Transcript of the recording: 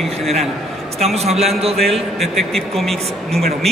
En general. Estamos hablando del Detective Comics número 1000.